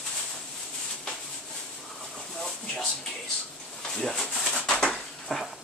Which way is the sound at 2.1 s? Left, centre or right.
Centre.